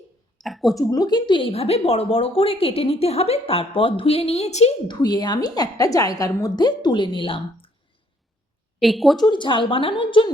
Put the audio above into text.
আর কচুগুলো কিন্তু এইভাবে বড় বড় করে কেটে নিতে হবে। তারপর ধুয়ে নিয়েছি, ধুয়ে আমি একটা জায়গার মধ্যে তুলে নিলাম। এই কচুর ঝাল বানানোর জন্য।